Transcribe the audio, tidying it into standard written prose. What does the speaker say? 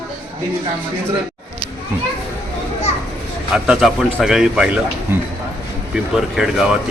आताच आपण सगळ्यांनी पाहिलं, पिंपरखेड गावातील.